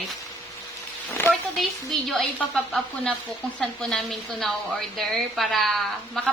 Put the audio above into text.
For today's video ay ipapop up ko na po kung saan po namin ito na-order para.